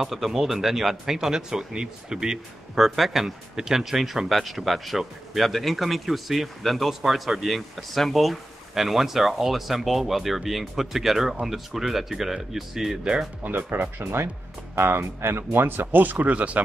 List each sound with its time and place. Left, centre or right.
0.0 s speech: centre
13.0 s speech: centre
13.4 s speech: right
14.8 s speech: right